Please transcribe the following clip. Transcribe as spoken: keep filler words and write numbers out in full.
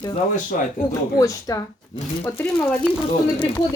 Залишайте, добре. Укрпочта Мгм. отримала, він просто Добре. не приходить.